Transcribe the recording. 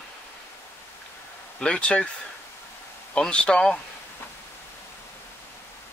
Bluetooth, OnStar.